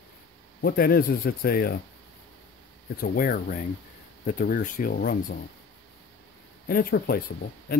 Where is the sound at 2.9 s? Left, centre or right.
Left.